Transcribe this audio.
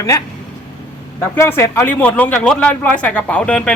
เนี้ย ดับเครื่องเสร็จเอารีโมทลงจากรถแล้วเรียบร้อยใส่กระเป๋าเดินไป